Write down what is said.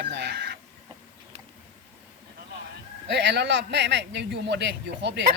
หน่อยอะ เอ้ยไอ้รอบๆไม่ยังอยู่หมดดิอยู่ครบดิ